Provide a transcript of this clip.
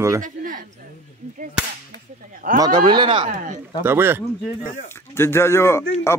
Ma kabrile na. Tabu ye. Jajo.